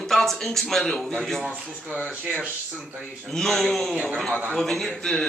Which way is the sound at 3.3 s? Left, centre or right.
Centre.